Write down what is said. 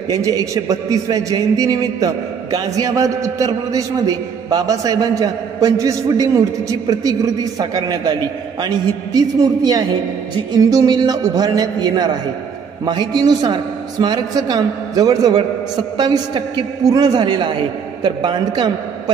यांच्या 132व्या जयंतीनिमित्त गाझियाबाद, उत्तर प्रदेशमध्ये बाबासाहेबांच्या 25 फुटी मूर्तीची प्रतिकृती साकारण्यात आली आणि ही तीच मूर्ती आहे जी इंदू मिलला उभारण्यात येणार आहे. माहितीनुसार स्मारकचं काम जवळजवळ 27% पूर्ण झालेलं आहे, तर बांधकाम.